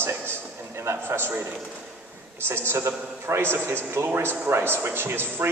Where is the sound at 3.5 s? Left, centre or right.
Right.